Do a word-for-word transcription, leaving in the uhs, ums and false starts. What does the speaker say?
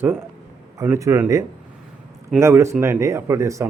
అవన్నీ చూడండి. ఇంకా వీడియోస్ ఉన్నాయండి, అప్లోడ్ చేస్తాను.